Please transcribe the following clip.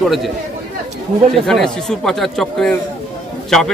করেছে, সেখানে শিশু পাচার চক্রের চাপে।